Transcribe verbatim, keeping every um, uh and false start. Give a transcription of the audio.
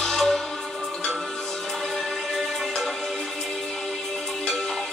(no speech)